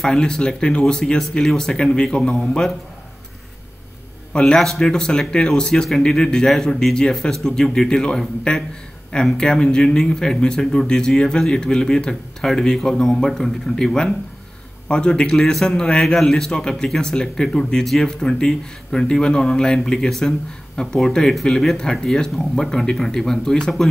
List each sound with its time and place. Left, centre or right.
0.0 s speech: centre
4.3 s a man's voice: centre
18.2 s speech: centre